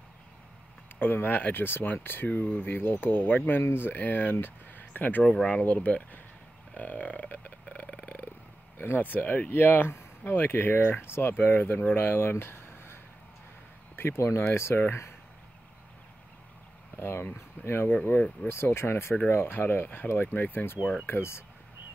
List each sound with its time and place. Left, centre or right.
0.9 s speech: left
5.2 s speech: centre
6.8 s a sound: left
8.8 s speech: left
9.8 s a sound: left
10.3 s speech: left
16.9 s speech: left
17.6 s speech: left
18.5 s speech: left
20.8 s speech: centre
21.1 s speech: left